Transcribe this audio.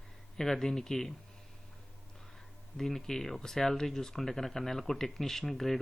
ఇక దీనికి ఒక శాలరీ చూసుకుంటే కనుక నెలకు టెక్నీషియన్ గ్రేడ్.